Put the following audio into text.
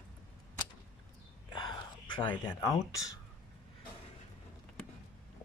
Pry that out.